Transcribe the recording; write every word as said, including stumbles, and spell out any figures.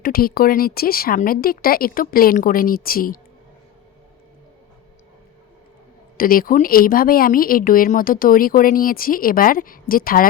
একটু ঠিক করে নিচ্ছি, সামনের দিকটা একটু প্লেন করে নিচ্ছি। তো দেখুন, এইভাবেই আমি এই ডোয়ের মতো তৈরি করে নিয়েছি। এবার যে থালা।